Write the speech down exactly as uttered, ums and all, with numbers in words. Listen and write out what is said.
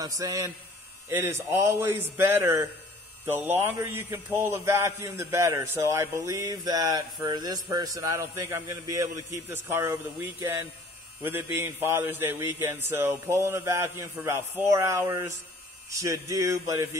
I'm saying? It is always better. The longer you can pull a vacuum, the better. So I believe that for this person, I don't think I'm gonna be able to keep this car over the weekend with it being Father's Day weekend. So pulling a vacuum for about four hours should do. But if you